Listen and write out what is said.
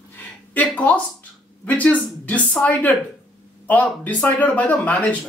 A cost which is decided or decided by the management.